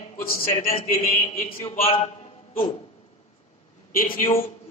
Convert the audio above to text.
कुछ सेंटेंस दिए गए। If you want to, if you